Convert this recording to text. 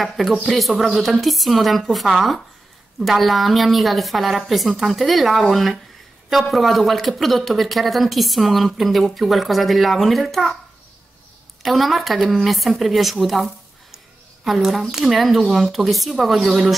Che ho preso proprio tantissimo tempo fa dalla mia amica che fa la rappresentante dell'Avon e ho provato qualche prodotto perché era tantissimo che non prendevo più qualcosa dell'Avon. In realtà è una marca che mi è sempre piaciuta. Allora, io mi rendo conto che se io poi voglio.